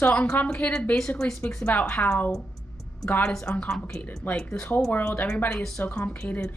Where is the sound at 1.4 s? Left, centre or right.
Left.